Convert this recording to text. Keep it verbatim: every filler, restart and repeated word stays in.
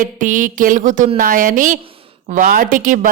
పెట్టి కెలుకుతున్నాయని వాటికి.